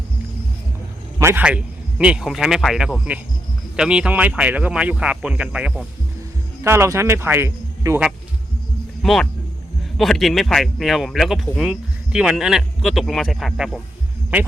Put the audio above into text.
ไม้ไผ่นี่ผมใช้ไม้ไผ่นะผมนี่ จะมีทั้งไม้ไผ่แล้วก็ไม้ยูคาปนกันไปครับผม ถ้าเราใช้ไม้ไผ่ดูครับ มอดกินไม้ไผ่นี่ครับผมแล้วก็ผงที่มันอันนั้นก็ตกลงมาใส่ผักครับผมไม้